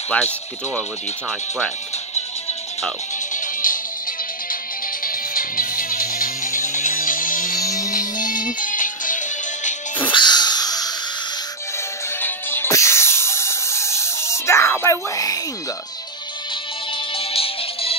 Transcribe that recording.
Blast Ghidorah with the atomic breath. Oh. Now my wing!